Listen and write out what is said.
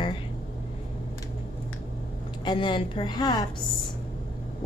And then perhaps